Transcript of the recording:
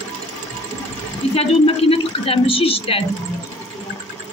حيت هادو الماكينات القدام ماشي جداد.